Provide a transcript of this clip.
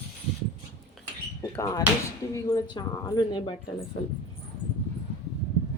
ఇంకా ఆరేటివి కూడా చాలా ఉన్నాయి బట్టలు అసలు.